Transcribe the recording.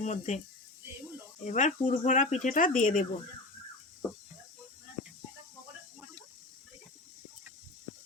মধ্যে। এবার পুর ভরা পিঠেটা দিয়ে দেব।